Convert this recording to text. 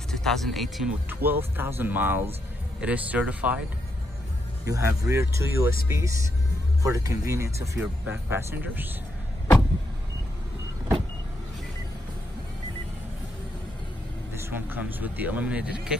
2018 with 12,000 miles. It is certified. You have rear two USBs for the convenience of your back passengers. This one comes with the eliminated kick.